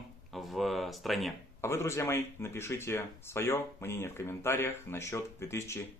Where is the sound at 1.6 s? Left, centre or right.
Left.